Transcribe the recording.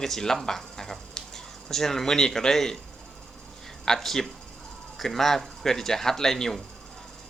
ก็สิลำบากนะครับ เพราะฉะนั้นมื้อนี้ก็เลย อัดคลิป ขึ้นมาเพื่อที่จะหัดไล่นิ้ว